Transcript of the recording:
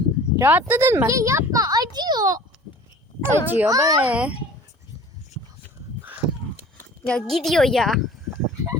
Rahatladın mı? Ya yapma, acıyor. Acıyor be. Ya gidiyor ya.